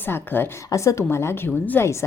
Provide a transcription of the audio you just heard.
साखर असं तुम्हाला घेऊन जायचं.